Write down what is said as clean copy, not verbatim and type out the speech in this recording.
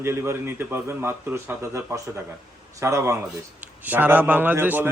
Delivery নিতে পারবেন মাত্র 7500 টাকা, সারা বাংলাদেশ। সারা বাংলাদেশ।